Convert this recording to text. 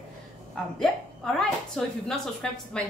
Yeah, all right. So if you've not subscribed to my